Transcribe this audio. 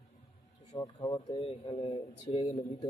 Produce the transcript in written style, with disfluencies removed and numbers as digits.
তো শর্ট খাওয়াতে এখানে ছিঁড়ে গেল ভিতর।